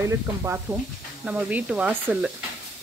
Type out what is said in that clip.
Toilet come bathroom நம்ம வீட்டு வாசல்.